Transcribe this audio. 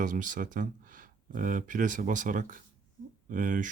Yazmış zaten. Press'e basarak.